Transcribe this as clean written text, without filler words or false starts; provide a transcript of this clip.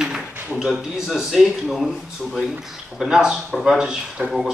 Unter diese Segnungen zu bringen, Aby nas wprowadzić w te.